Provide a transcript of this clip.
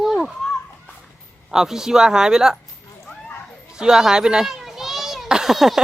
เอาพี่ชีวาหายไปแล้ว ชีวาหายไปไหน?